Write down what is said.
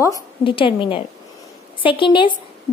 Of determiner. Second is